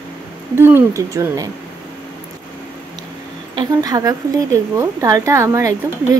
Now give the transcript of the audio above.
2 মিনিটের জন্যে। এখন ঢাকা খুলেই দেখব ডালটা আমার একদম রেডি।